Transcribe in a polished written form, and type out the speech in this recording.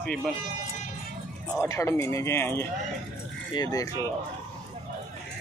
तकरीबन 8-8 महीने के हैं ये देख लो आप।